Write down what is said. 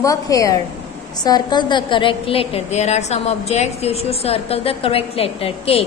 Work here. Circle the correct letter. There are some objects. You should circle the correct letter. Cake.